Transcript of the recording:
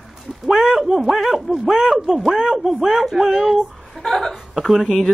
Well. Akuna, can you just